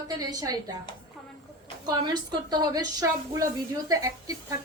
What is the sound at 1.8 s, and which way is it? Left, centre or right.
A woman's voice, centre.